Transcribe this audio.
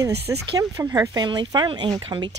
This is Kim from Her Family Farm in Combahee,